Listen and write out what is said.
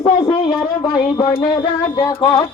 আর ভাই বোনেরা দেখো।